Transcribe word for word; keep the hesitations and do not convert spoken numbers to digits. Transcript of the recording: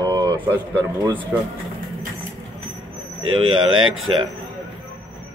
Só escutando música. Eu e a Alexia.